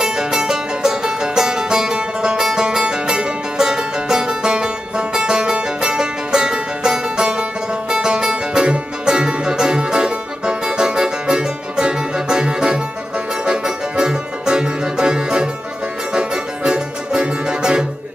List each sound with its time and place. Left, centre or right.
0.0 s music: centre